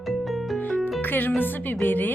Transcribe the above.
Bu kırmızı biberi.